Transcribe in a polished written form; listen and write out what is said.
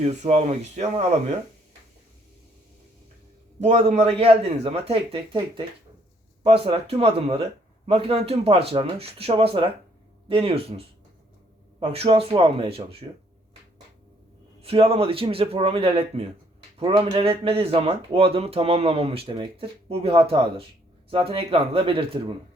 Su almak istiyor ama alamıyor. Bu adımlara geldiğiniz zaman tek tek tek tek basarak tüm adımları, makinenin tüm parçalarını şu tuşa basarak deniyorsunuz. Bak, şu an su almaya çalışıyor. Suyu alamadığı için bize programı ilerletmiyor. Program ilerletmediği zaman o adımı tamamlamamış demektir. Bu bir hatadır. Zaten ekranda da belirtir bunu.